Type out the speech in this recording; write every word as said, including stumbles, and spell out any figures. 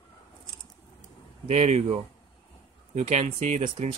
There you go. You can see the screenshot.